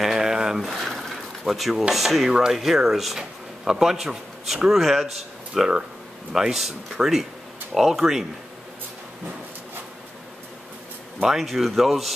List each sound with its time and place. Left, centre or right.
0.0 s a sound: centre
1.4 s speech: centre
5.5 s speech: centre
11.2 s speech: centre